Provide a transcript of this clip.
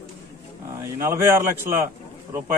ఈ 46 లక్షల రూపాయలు.